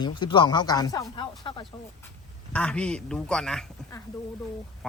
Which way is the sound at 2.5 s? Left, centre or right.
Centre.